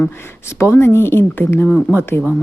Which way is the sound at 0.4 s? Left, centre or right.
Left.